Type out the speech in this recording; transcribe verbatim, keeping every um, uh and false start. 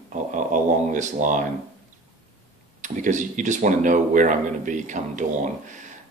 along this line, because you just want to know where I'm going to be come dawn.